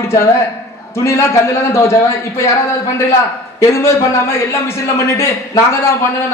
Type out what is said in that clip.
அடிச்சாவ, துணியெல்லாம் கல்லுல தான் துவைச்சாவ. இப்ப யாராவது பண்றீங்களா? எதுவுமே பண்ணாம எல்லாம் மிஷின்ல பண்ணிட்டு நாங்க தான் பண்ணணும்.